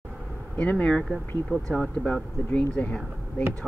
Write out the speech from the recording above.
In America, people talked about the dreams they have. They